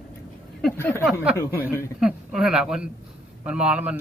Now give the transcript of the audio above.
ไม่รู้ไม่รู้ ไม่หรอกมันมองแล้วมัน